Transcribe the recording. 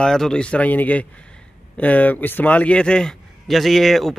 आया था तो इस तरह यानी कि इस्तेमाल किए थे। जैसे ये ऊपर।